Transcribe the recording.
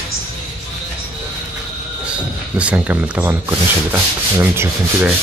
لسه هنكمل طبعا الكورنيش اللي تحت زي ما أنتم شايفين كده.